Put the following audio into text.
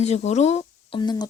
이런 식으로 없는 것.